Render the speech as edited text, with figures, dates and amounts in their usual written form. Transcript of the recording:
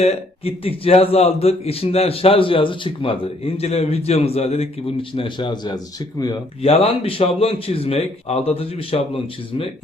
Gittik cihaz aldık, içinden şarj cihazı çıkmadı. İnceleme videomuzda dedik ki bunun içinden şarj cihazı çıkmıyor. Yalan bir şablon çizmek, aldatıcı bir şablon çizmek.